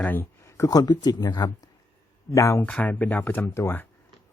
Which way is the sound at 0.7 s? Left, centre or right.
Left.